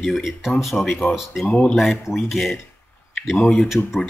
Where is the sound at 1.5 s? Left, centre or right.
Left.